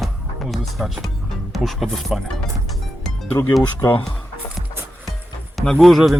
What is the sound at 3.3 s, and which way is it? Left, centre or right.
Speech, left.